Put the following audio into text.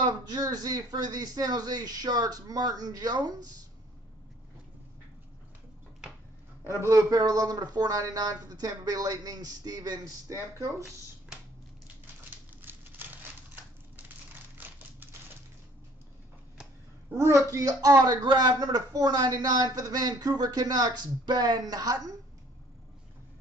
Jersey for the San Jose Sharks, Martin Jones. And a blue parallel number to 499 for the Tampa Bay Lightning, Steven Stamkos. Rookie autograph number to 499 for the Vancouver Canucks, Ben Hutton.